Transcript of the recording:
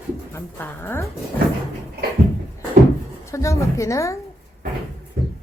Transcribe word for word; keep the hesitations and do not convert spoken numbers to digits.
안방. 천장 높이는